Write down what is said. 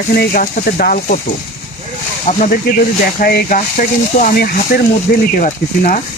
এখানে এই গাছটাতে ডাল কত, আপনাদেরকে যদি দেখায়, এই গাছটা কিন্তু আমি হাতের মধ্যে নিতে পারতেছি না।